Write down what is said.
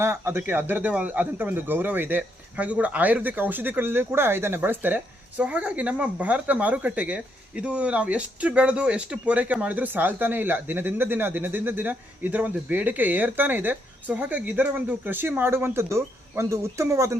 ಅದಕ್ಕೆ ಅದರದ್ದೇ ಆದಂಥ ಒಂದು ಗೌರವ ಇದೆ. ಹಾಗೆ ಕೂಡ ಆಯುರ್ವೇದಿಕ್ ಔಷಧಿಗಳಲ್ಲಿ ಕೂಡ ಇದನ್ನು ಬಳಸ್ತಾರೆ. ಸೊ ಹಾಗಾಗಿ ನಮ್ಮ ಭಾರತ ಮಾರುಕಟ್ಟೆಗೆ ಇದು ನಾವು ಎಷ್ಟು ಬೆಳೆದು ಎಷ್ಟು ಪೂರೈಕೆ ಮಾಡಿದರೂ ಸಾಲ್ತಾನೇ ಇಲ್ಲ. ದಿನದಿಂದ ದಿನ, ದಿನದಿಂದ ದಿನ ಇದರ ಒಂದು ಬೇಡಿಕೆ ಏರ್ತಾನೆ ಇದೆ. ಸೊ ಹಾಗಾಗಿ ಇದರ ಒಂದು ಕೃಷಿ ಮಾಡುವಂಥದ್ದು ಒಂದು ಉತ್ತಮವಾದಂಥ.